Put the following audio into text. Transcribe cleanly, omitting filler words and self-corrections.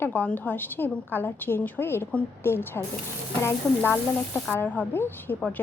গন্ধ আসছে এবং কালার চেঞ্জ হয়ে এরকম তেল ছাড়বে, মানে একদম লাল লাল একটা কালার হবে, সেই পর্যায়ে।